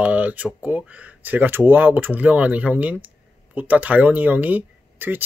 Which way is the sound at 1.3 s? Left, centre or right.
Right.